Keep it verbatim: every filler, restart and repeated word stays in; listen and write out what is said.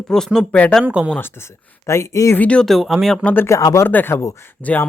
প্রশ্ন pattern common আসতেছে। তাই এই ভিডিওতেও আমি আপনাদেরকে আবার দেখাবো যে।